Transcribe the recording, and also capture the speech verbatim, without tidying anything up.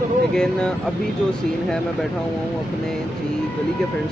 लेकिन अभी जो सीन है, मैं बैठा हुआ हूँ अपने जी गली के फ्रेंड्स।